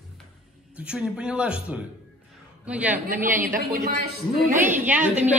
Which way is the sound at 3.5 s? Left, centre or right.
Right.